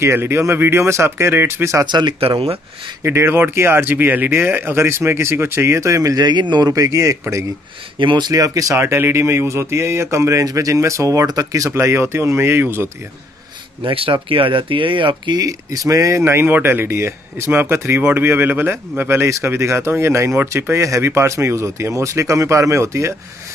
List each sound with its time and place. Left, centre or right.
0.0 s speech: right
1.9 s a man's voice: right
3.0 s speech: right
6.2 s a man's voice: right
6.7 s speech: right
8.2 s speech: right
8.8 s speech: right
11.7 s speech: right
15.4 s speech: right